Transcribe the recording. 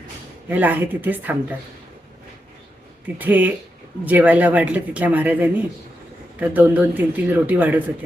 याला आहे तिथेच थांबतात. तिथे जेवायला वाढलं तिथल्या महाराजांनी, तर दोन दोन तीन तीन रोटी वाढत होत्या.